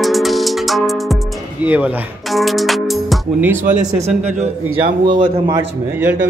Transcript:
ये वाला है। 19 वाले सेशन का जो एग्ज़ाम हुआ हुआ था मार्च में, रिजल्ट।